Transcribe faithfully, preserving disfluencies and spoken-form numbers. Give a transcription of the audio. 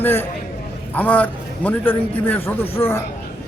আমার মনিটরিং টিমের সদস্যরা।